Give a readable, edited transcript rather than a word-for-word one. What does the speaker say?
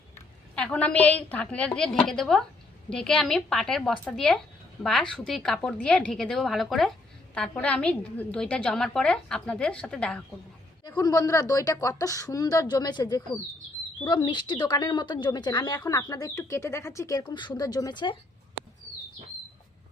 এখন আমি এই ঢাকনা দিয়ে ঢেকে দেবো। ঢেকে আমি পাটের বস্তা দিয়ে বা সুতির কাপড় দিয়ে ঢেকে দেবো ভালো করে। তারপরে আমি দইটা জমার পরে আপনাদের সাথে দেখা করব। দেখুন বন্ধুরা, দইটা কত সুন্দর জমেছে, দেখুন পুরো মিষ্টি দোকানের মতন জমেছে। আমি এখন আপনাদের একটু কেটে দেখাচ্ছি কিরকম সুন্দর জমেছে।